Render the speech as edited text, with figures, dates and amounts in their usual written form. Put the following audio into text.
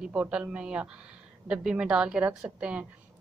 बोतल में या डब्बी में डाल के रख सकते हैं।